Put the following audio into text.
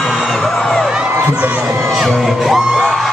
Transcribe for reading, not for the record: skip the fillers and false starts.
To the light, drink.